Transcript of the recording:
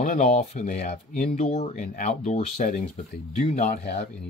On and off, and they have indoor and outdoor settings, but they do not have any